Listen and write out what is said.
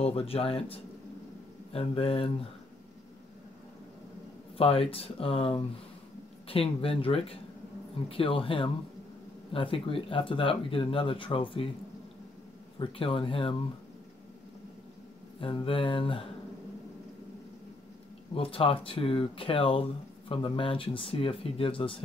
Of a giant, and then fight King Vendrick and kill him. And I think after that we get another trophy for killing him. And then we'll talk to Keld from the mansion, see if he gives us